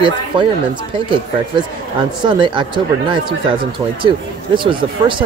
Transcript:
Fireman's Pancake Breakfast on Sunday, October 9th, 2022. This was the first time